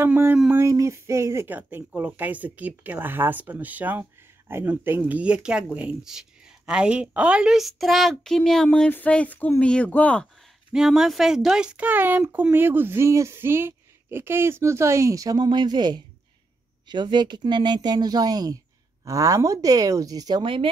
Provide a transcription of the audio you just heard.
A mamãe me fez aqui, ó. Tem que colocar isso aqui porque ela raspa no chão. Aí não tem guia que aguente. Aí, olha o estrago que minha mãe fez comigo, ó. Minha mãe fez 2 km comigozinho assim. O que que é isso no zoinho? Deixa a mamãe ver. Deixa eu ver o que que neném tem no zoinho. Ah, meu Deus, isso é uma